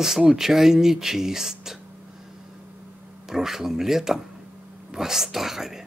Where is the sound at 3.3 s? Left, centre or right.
Centre.